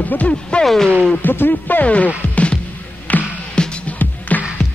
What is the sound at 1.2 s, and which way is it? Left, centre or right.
Music, left.